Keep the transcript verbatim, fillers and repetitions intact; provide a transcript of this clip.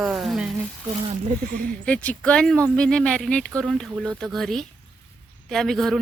Manage करून आणलंय तिकडून. हे चिकन मम्मीने मॅरिनेट करून ठेवलं होतं घरी, ते आम्ही घरून.